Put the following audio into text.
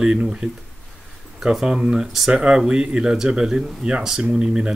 I Nuhit, ka thënë: "Sa'awi ila jabalin ya'simuni min.